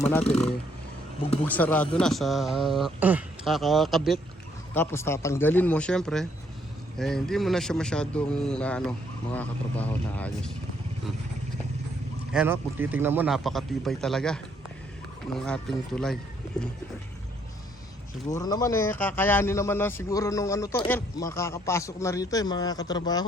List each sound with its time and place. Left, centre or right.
0.0 s a man's voice: centre
0.3 s speech: centre
1.5 s a man's voice: centre
12.3 s a man's voice: centre
15.4 s a man's voice: centre
18.3 s a man's voice: centre